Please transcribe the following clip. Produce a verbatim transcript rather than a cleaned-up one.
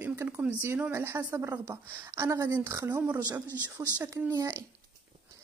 بامكانكم تزينوهم على حسب الرغبة. أنا غادي ندخلهم ونرجعوا باش نشوفوا الشكل النهائي.